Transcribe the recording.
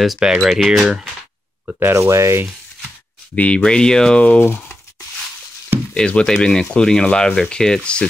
This bag right here, put that away. The radio is what they've been including in a lot of their kits.